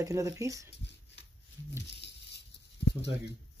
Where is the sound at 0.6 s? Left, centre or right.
Left.